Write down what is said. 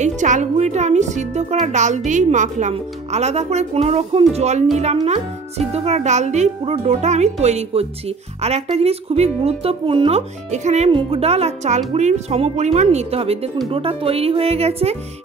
এই চালগুঁড়িটা আমি সিদ্ধ করা ডাল দিয়েই মাখলাম, আলাদা করে কোনো রকম জল নিলাম না। সিদ্ধ করা ডাল দিয়েই পুরো ডোটা আমি তৈরি করছি। আর একটা জিনিস খুবই গুরুত্বপূর্ণ, এখানে মুগ ডাল আর চালগুঁড়ির সমপরিমাণ নিতে হবে। দেখুন ডোটা তৈরি হয়ে গেছে।